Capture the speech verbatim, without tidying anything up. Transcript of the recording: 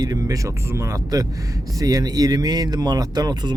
iyirmi beş otuz manatdır. Yəni iyirmi manatdan otuz.